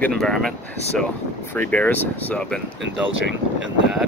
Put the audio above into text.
Good environment, so free beers, so I've been indulging in that.